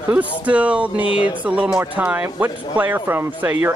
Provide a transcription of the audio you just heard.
Who still needs a little more time? Which player from, say, your